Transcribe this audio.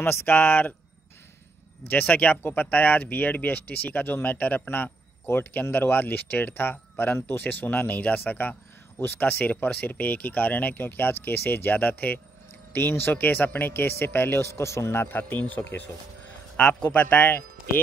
नमस्कार। जैसा कि आपको पता है, आज बीएड बीएसटीसी का जो मैटर अपना कोर्ट के अंदर वो आज लिस्टेड था, परंतु उसे सुना नहीं जा सका। उसका सिर्फ और सिर्फ एक ही कारण है, क्योंकि आज केसेस ज़्यादा थे। 300 केस अपने केस से पहले उसको सुनना था, 300 केसों। आपको पता है।